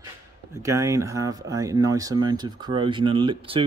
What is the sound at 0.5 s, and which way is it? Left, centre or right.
Speech, centre.